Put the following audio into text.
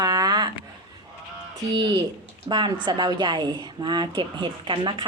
ที่บ้านสะเดาใหญ่มาเก็บเห็ดกันนะคะ